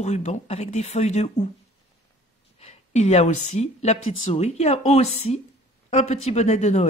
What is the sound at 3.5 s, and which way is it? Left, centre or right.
A woman's voice, left.